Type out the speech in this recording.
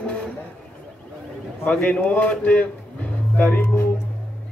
Wageni wote karibu.